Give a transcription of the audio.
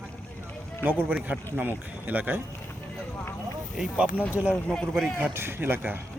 নগরবাড়ি ঘাট নামক এলাকায়। এই পাবনা জেলার নগরবাড়ি ঘাট এলাকা।